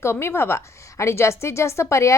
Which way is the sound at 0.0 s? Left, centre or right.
Left.